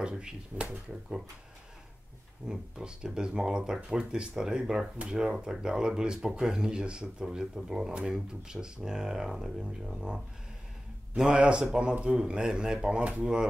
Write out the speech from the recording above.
Všichni tak jako prostě bezmála, tak pojď ty starý brachu, že jo, a tak dále, byli spokojení, že to bylo na minutu přesně, já nevím, že jo, no. No a já se pamatuju, ne pamatuju, ale